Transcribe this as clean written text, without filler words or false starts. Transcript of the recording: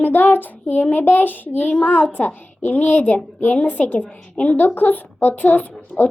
24, 25, 26, 27, 28, 29, 30.